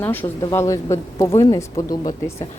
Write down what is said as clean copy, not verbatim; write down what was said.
Що, здавалось би, повинний сподобатися.